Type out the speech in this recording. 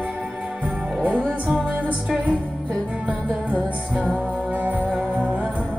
But it was only the street hidden under the stars.